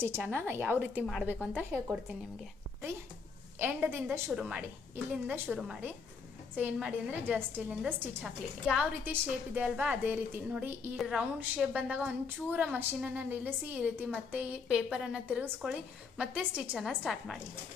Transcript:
ಸ್ಟಿಚನ್ನು ಯಾವ ರೀತಿ ಮಾಡಬೇಕು ಅಂತ ಹೇಳ್ಕೊಡ್ತೀನಿ ನಿಮಗೆ. ಎಂಡದಿಂದ ಶುರು ಮಾಡಿ, ಇಲ್ಲಿಂದ ಶುರು ಮಾಡಿ. ಸೊ ಏನು ಮಾಡಿ ಅಂದರೆ ಜಸ್ಟ್ ಇಲ್ಲಿಂದ ಸ್ಟಿಚ್ ಹಾಕ್ಲಿಕ್ಕೆ ಯಾವ ರೀತಿ ಶೇಪ್ ಇದೆ ಅಲ್ವಾ, ಅದೇ ರೀತಿ ನೋಡಿ. ಈ ರೌಂಡ್ ಶೇಪ್ ಬಂದಾಗ ಒಂಚೂರ ಮಷೀನನ್ನು ನಿಲ್ಲಿಸಿ ಈ ರೀತಿ ಮತ್ತೆ ಈ ಪೇಪರನ್ನು ತಿರುಗಿಸ್ಕೊಳ್ಳಿ, ಮತ್ತೆ ಸ್ಟಿಚನ್ನು ಸ್ಟಾರ್ಟ್ ಮಾಡಿ.